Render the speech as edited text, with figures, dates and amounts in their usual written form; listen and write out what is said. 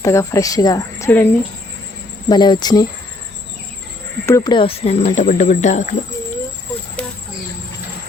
కొత్తగా ఫ్రెష్గా చూడండి, భలే వచ్చినాయి. ఇప్పుడిప్పుడే వస్తున్నాయి అనమాట బుడ్డ బుడ్డ ఆకులు.